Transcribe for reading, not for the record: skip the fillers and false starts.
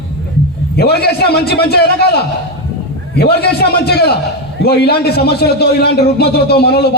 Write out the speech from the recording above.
ఎవరు చేసినా మంచి మంచి అయినా కాదా? ఎవరు చేసినా మంచి కదా. ఇగో ఇలాంటి సమస్యలతో, ఇలాంటి రుగ్మతలతో మనోళ్ళు.